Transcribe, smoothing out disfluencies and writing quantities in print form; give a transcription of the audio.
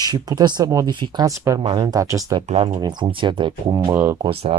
Și puteți să modificați permanent aceste planuri în funcție de cum considerați.